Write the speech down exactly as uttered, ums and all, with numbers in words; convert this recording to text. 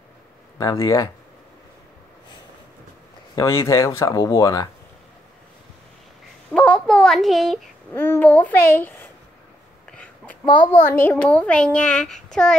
Làm gì ấy? Nhưng mà như thế không sợ bố buồn à? Bố buồn thì bố về. Bố buồn thì bố về nhà chơi.